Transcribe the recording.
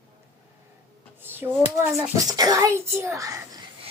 Все, запускайте.